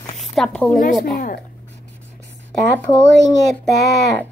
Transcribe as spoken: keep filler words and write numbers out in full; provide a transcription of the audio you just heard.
Stop pulling it back. Up. Stop pulling it back.